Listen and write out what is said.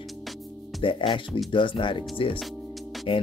that actually does not exist. And